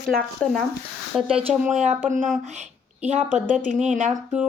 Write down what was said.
लागतं ना, तर त्याच्यामुळे आपण ह्या पद्धतीने ना.